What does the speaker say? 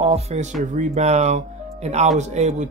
Offensive rebound, and I was able